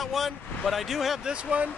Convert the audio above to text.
One, but I do have this one.